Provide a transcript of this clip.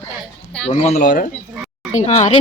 206.